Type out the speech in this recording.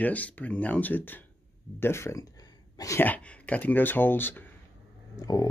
Just pronounce it different. Yeah, cutting those holes.